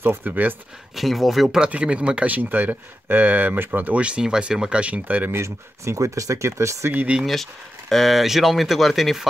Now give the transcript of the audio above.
of the Best, que envolveu praticamente uma caixa inteira, mas pronto, hoje sim vai ser uma caixa inteira mesmo, 50 saquetas seguidinhas. Geralmente agora têm.